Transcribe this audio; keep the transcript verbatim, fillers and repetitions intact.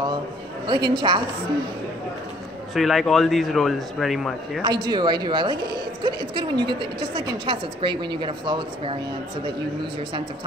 Like in chess. So you like all these roles very much, yeah? I do, I do. I like it. It's good. It's good when you get the, just like in chess, it's great when you get a flow experience so that you lose your sense of time.